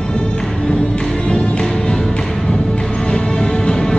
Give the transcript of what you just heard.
(no speech)